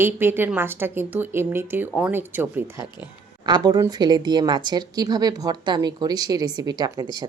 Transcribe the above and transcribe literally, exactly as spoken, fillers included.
এই পেটের মাছটা কিন্তু এমনিতেই অনেক চপড়ি থাকে। আবরণ ফেলে দিয়ে মাছের কিভাবে ভর্তা আমি করি সেই রেসিপিটা আপনাদের সাথে।